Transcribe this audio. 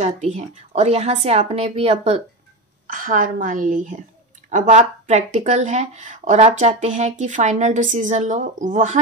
जाती हैं और यहाँ से आपने भी अब हार मान ली है। अब आप प्रैक्टिकल हैं और आप चाहते हैं कि फाइनल डिसीजन लो। वहां।